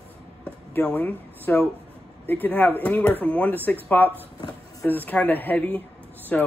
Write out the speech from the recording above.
Going. So it could have anywhere from 1 to 6 pops. This is kind of heavy, so.